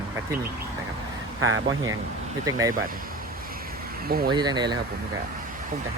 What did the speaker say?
บัดที่นี้นะครับผ้าบ่แห้งเฮ็ดจั่งใดบัดนี้ บ่ฮู้ว่าเฮ็ดจั่งใดเลยครับผมก็คงจะ